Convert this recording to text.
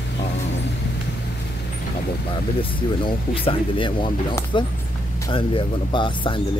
About Barbados, you know who Sandy Lane 1 belongs to. And we are going to pass Sandy